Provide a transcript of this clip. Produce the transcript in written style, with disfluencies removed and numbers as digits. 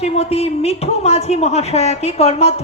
Shrimati Mithu Majhi মহাশয়াকে।